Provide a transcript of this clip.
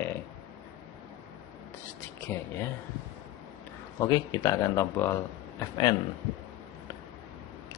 Sticky ya. Oke, kita akan tombol FN.